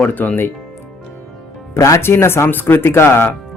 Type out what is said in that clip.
పడుతుంది. ప్రాచీన సాంస్కృతిక.